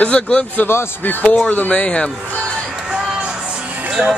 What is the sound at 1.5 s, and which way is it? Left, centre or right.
Speech, left.